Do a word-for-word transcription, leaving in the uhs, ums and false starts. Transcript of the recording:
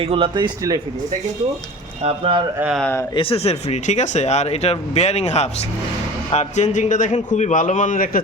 এগুলাতে স্টিলের ফ্রি। এটা কিন্তু আপনার এসএস এর ফ্রি, ঠিক আছে? আর এটার বেয়ারিং হাফস আর চেঞ্জিংটা দেখেন, খুবই ভালো মানের একটা।